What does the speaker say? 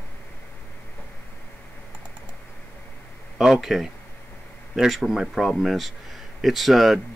Okay, there's where my problem is. It's a